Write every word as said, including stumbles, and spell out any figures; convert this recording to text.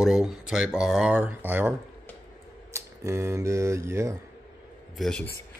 Type R R I R. And uh, yeah, vicious.